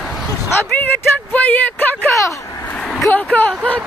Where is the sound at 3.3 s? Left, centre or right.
Centre.